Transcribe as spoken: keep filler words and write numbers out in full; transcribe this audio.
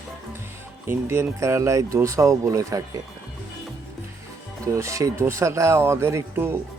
Indian কেরালায় দোসাও বলে থাকে। তো সেই দোসাটা ওদের একটু।